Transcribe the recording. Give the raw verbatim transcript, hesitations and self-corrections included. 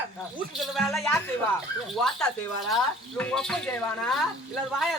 வீட்டுக்கு வேலை யார் செய்வா? உங்க ஆத்தா செய்வாளா, இல்ல உங்க அப்பன் செய்வானா, இல்ல வாயா?